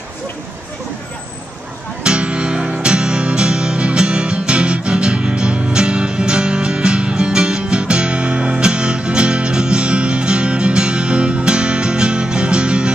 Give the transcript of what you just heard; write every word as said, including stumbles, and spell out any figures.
(no speech)